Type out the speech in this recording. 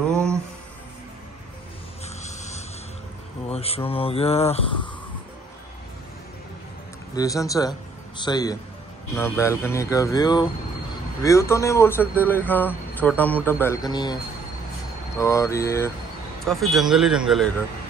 Room, washroom हो गया, decent है, सही है। ना बालकनी का व्यू, व्यू तो नहीं बोल सकते, लाइक हाँ छोटा मोटा बालकनी है। और ये काफ़ी जंगल ही जंगल है इधर।